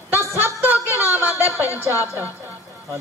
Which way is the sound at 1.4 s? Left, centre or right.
Right.